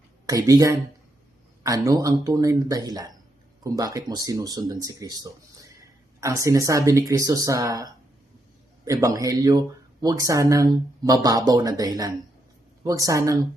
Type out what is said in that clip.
Kaibigan, ano ang tunay na dahilan kung bakit mo sinusundan si Kristo? Ang sinasabi ni Kristo sa Ebanghelyo, huwag sanang mababaw na dahilan. Huwag sanang